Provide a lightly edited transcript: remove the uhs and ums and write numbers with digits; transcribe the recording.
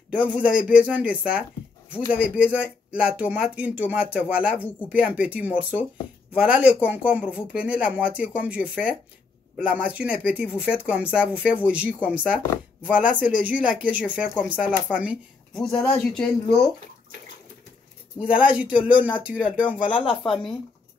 Donc, vous avez besoin de ça. Vous avez besoin de la tomate, une tomate, voilà, vous coupez un petit morceau. Voilà le concombre, vous prenez la moitié comme je fais. La machine est petite, vous faites comme ça, vous faites vos jus comme ça. Voilà, c'est le jus là que je fais comme ça, la famille. Vous allez ajouter l'eau. Vous allez ajouter l'eau naturelle. Donc, voilà la famille.